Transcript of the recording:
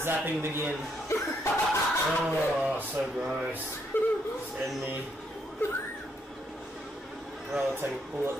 Zapping begin. Oh, so gross. Just end me. Rather take a bullet.